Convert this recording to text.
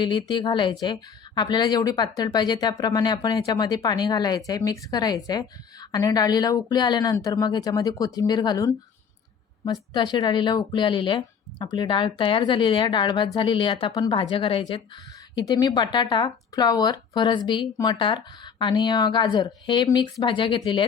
ती घालायची आहे. आपल्याला जेवढी पातळ पाहिजे त्याप्रमाणे आपण ह्याच्यामध्ये पाणी घालायचं आहे, मिक्स करायचं आहे आणि डाळीला उकळी आल्यानंतर मग ह्याच्यामध्ये कोथिंबीर घालून मस्त अशी डाळीला उकळी आलेली आहे. आपली डाळ तयार झालेली आहे, डाळ भात झालेली आहे. आता आपण भाज्या करायच्या आहेत. इथे मी बटाटा, फ्लॉवर, फरसबी, मटार आणि गाजर हे मिक्स भाज्या घेतलेल्या आहेत.